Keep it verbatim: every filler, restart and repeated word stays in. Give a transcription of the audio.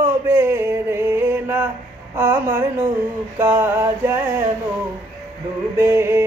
বেড়ে না, আমার নৌকা যেন ডুবে।